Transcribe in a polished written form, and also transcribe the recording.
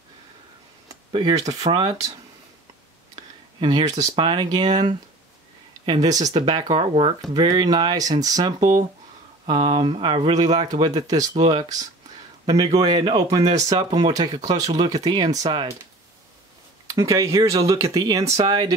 But here's the front, and here's the spine again, and this is the back artwork. Very nice and simple. I really like the way that this looks. Let me go ahead and open this up and we'll take a closer look at the inside. Okay, here's a look at the inside.